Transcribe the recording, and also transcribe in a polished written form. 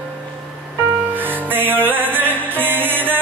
내 연락을.